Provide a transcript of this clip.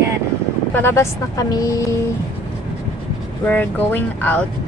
Yan. Palabas na kami. We're going out.